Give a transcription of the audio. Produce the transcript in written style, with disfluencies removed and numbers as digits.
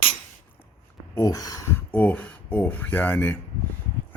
Of of of yani.